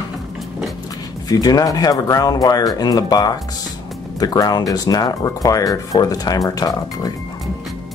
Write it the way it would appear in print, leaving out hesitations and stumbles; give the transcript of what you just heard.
If you do not have a ground wire in the box, the ground is not required for the timer to operate.